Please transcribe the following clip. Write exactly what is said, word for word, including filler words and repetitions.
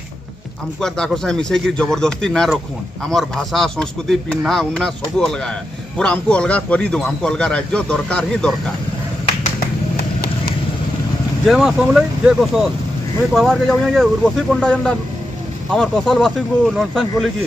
ଆମକୁ ଆର୍ ତାଙ୍କର ସାଙ୍ଗେ ମିଶେଇକିରି ଜବରଦସ୍ତି ନା ରଖୁନ୍। ଆମର ଭାଷା, ସଂସ୍କୃତି, ପିନ୍ଧା ଉନ୍ନା ସବୁ ଅଲଗା ହେ। ପୁରା ଆମକୁ ଅଲଗା କରିଦଉଁ। ଆମକୁ ଅଲଗା ରାଜ୍ୟ ଦରକାର ହିଁ ଦରକାର। ଜୟ ମା ସମଲେଇ, ଜୟ କୋଶଲ। ମୁଇଁ କହିବାର୍କେ ଯାଉଛେଁ ଯେ ଉର୍ବଶୀ ପଣ୍ଡା ଯେନ୍ଟା ଆମର କୋଶଲବାସୀଙ୍କୁ ନନସେନ୍ସ ବୋଲିକି।